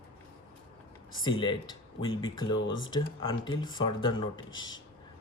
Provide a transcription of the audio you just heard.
Sylhet will be closed until further notice.